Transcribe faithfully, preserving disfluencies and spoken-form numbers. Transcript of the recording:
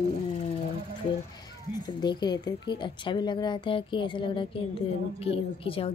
फिर सब देख रहे थे कि अच्छा भी लग रहा था कि ऐसा लग रहा है कि रुकी रुकी जाओ।